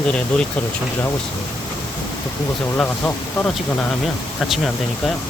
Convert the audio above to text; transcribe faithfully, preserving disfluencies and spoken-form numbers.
들의 놀이터를 준비를 하고 있습니다. 높은 곳에 올라가서 떨어지거나 하면 다치면 안 되니까요.